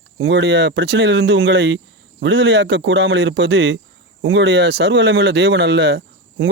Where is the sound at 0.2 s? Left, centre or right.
Right.